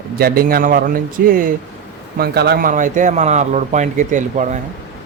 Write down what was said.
జడ్డింగ్ అన్నవరం నుంచి మనకి అలాగ మనం అయితే మన లోడ్ పాయింట్కి అయితే వెళ్ళిపోవడమే.